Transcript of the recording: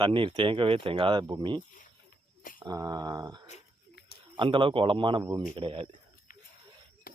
தண்ணீர் தேங்கவே தேங்காத பூமி. அந்தளவுக்கு வளமான பூமி கிடையாது.